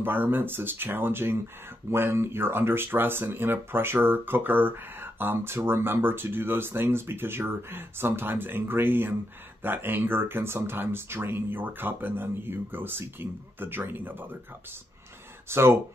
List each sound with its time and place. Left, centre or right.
0.0 s speech: right
15.5 s speech: right